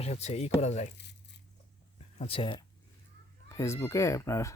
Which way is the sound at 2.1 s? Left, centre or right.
Left.